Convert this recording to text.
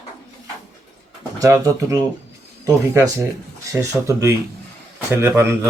যার যতটুকু তৌফিক আছে সে ততটুকুই ছেলে পালনের।